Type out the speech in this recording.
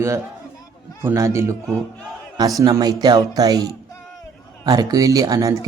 పునాదులకు నాశనమైతే అవుతాయి. అరకువెల్లి అనంత్.